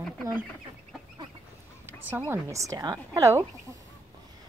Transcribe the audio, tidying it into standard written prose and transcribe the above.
Come on. Someone missed out. Hello.